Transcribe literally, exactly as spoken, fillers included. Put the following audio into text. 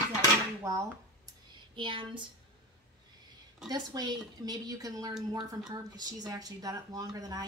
That really well. And this way, maybe you can learn more from her because she's actually done it longer than I.